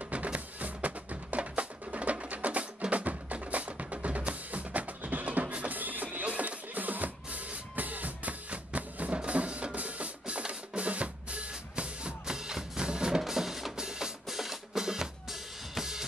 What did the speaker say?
(no speech)